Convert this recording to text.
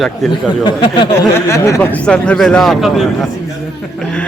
Delik arıyorlar. Bu başlarına bela. Yakalayabilirsiniz yani.